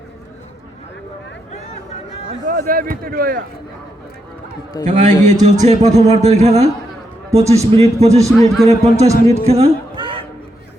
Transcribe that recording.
খেলা এগিয়ে চলছে। প্রথম অর্ধের খেলা 25 মিনিট 25 মিনিট করে 50 মিনিট খেলা।